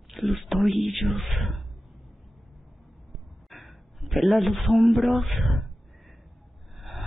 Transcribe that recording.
Los tobillos. Pela los hombros.